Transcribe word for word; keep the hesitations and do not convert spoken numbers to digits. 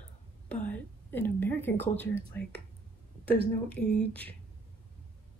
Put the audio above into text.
But in American culture, it's like there's no age.